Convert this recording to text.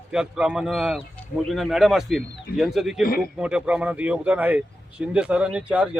त्याचप्रमाणे मुबीना मॅडम असतील, यांचं देखील खूप मोठ्या प्रमाणात योगदान आहे. शिंदे सरांनी चार्ज.